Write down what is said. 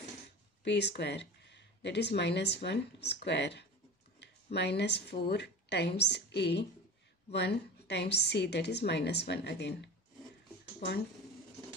B square, that is minus 1 square, minus 4 times a 1 times c, that is minus 1 again, upon.